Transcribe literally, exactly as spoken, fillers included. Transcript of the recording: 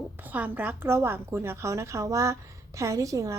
ความรักระหว่างคุณกับเขานะคะว่าแท้ที่จริงแล้ว